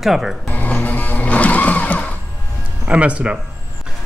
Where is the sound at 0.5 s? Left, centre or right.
Left.